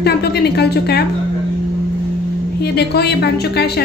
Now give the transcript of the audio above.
आप लोग के निकल चुका है। अब ये देखो ये बन चुका है।